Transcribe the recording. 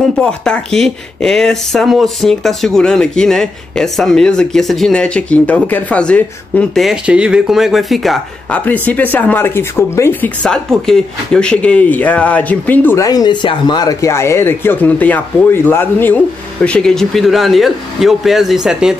Comportar aqui essa mocinha que tá segurando aqui, né? Essa mesa aqui, essa dinette aqui. Então eu quero fazer um teste aí, ver como é que vai ficar. A princípio esse armário aqui ficou bem fixado, porque eu cheguei a de pendurar nesse armário aqui, aéreo aqui, ó, que não tem apoio lado nenhum. Eu cheguei de pendurar nele e eu peso em 70.